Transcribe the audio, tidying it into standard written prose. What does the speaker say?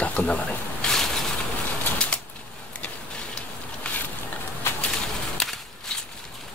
다 끝나가네.